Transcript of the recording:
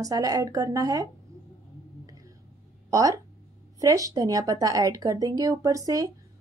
मसाला add करना है और फ्रेश धनिया पत्ता ऐड कर देंगे ऊपर से।